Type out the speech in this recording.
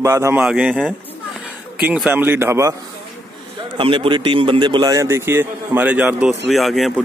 बाद हम आ गए हैं किंग फैमिली ढाबा। हमने पूरी टीम बंदे बुलाए हैं, देखिए हमारे यार दोस्त भी आ गए हैं।